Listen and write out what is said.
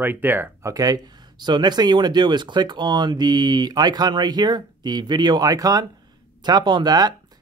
Right there, okay? So next thing you want to do is click on the icon right here, the video icon, tap on that.